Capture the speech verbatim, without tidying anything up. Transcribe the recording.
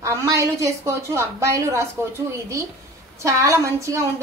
అమ్మాయిలు చేసుకోవచ్చు, అబ్బాయిలు రాసుకోవచ్చు. ఇది చాలా మంచిగా ఉంటుంది.